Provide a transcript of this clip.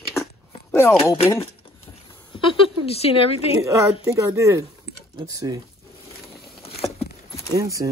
They all open. You seen everything? Yeah, I think I did. Let's see. Incense.